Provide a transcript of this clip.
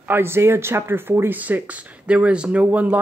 Isaiah chapter 46. There is no one